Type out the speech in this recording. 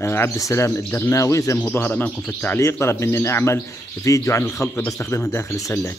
عبد السلام الدرناوي زي ما هو ظهر أمامكم في التعليق، طلب مني أن أعمل فيديو عن الخلطة اللي بستخدمها داخل السلاكة.